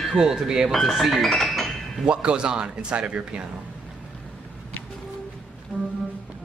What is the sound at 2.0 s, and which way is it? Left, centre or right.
Speech, right.